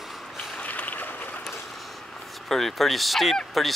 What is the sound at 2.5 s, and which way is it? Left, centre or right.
Speech, centre.